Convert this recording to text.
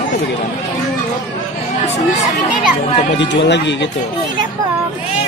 Atau bagaimana? Untuk mau dijual lagi gitu? Tidak, Pak.